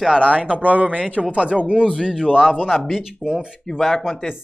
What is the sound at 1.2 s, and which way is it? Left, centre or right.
Speech, right.